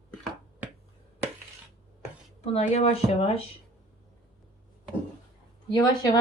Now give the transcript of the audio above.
Buna yavaş yavaş.